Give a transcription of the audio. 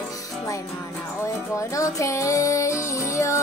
Waimana ʻoe pono kēia.